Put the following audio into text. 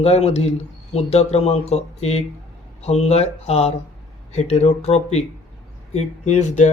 फंगायमधील मुद्दा क्रमांक 1, fungi are heterotrophic. It means that.